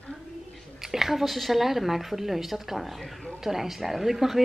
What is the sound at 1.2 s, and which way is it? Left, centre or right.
Speech, centre.